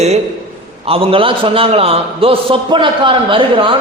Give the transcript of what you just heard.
அவங்கெல்லாம் சொன்னாங்களாம், தோ சொப்பனக்காரன் வருகிறான்.